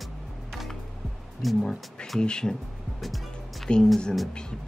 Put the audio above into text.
Be more patient with things and the people.